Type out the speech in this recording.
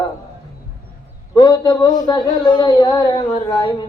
বহুত বহুত আশা লইয়া ইয়ার আমার রাহিম।